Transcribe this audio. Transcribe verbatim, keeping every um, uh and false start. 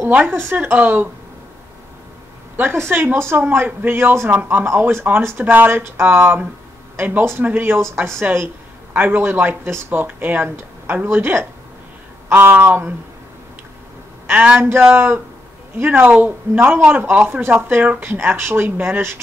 Like I said, uh, like I say, most of my videos, and I'm, I'm always honest about it, um, in most of my videos I say I really like this book, and I really did. Um, and, uh, you know, not a lot of authors out there can actually manage